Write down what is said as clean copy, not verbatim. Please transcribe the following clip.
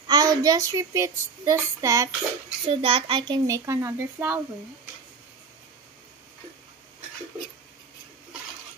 I'll just repeat the steps so that I can make another flower.